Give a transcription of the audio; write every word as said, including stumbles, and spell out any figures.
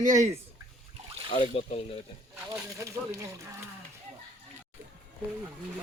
নিয়ে আহিস। আরেক বোতল।